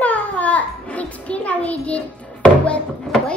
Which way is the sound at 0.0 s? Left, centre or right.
Left.